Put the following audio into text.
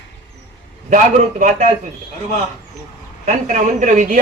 જાગૃત માતા છું. તંત્ર મંત્ર વિદ્યા.